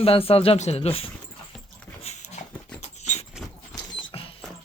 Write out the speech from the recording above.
Ben salacağım seni, dur.